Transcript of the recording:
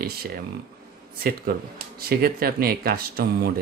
Set করব। সেক্ষেত্রে আপনি এই কাস্টম মোডে।